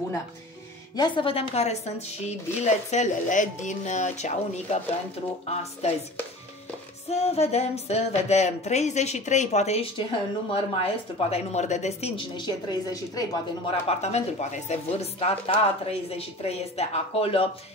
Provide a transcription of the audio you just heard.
Bună! Ia să vedem care sunt și bilețelele din cea unică pentru astăzi. Să vedem, să vedem. 33, poate ești număr maestru, poate ai număr de destin, cine știe 33, poate e număr apartamentul, poate este vârsta ta, 33 este acolo.